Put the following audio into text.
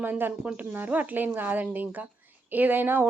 మంది అనుకుంటున్నారు. అట్లేం కాదండి. ఇంకా ఏదైనా.